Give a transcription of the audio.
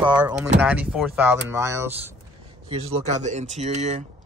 Car, only 94,000 miles. Here's a look at the interior.